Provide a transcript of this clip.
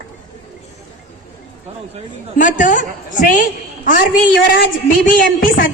ಮತ್ತು Shri RV Yuvraj, BBMP.